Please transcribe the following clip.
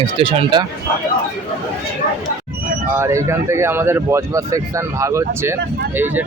স্টেশনটা। আর এইখান থেকে আমাদের বজবজ সেকশন ভাগ হচ্ছে। এই যে।